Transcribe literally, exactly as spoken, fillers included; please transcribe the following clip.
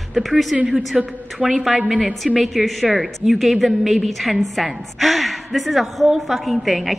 The person who took twenty-five minutes to make your shirt, you gave them maybe ten cents. This is a whole fucking thing. I